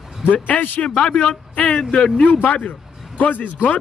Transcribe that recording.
The ancient Babylon and the new Babylon. Because it's God.